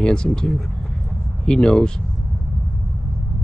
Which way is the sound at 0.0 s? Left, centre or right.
Centre.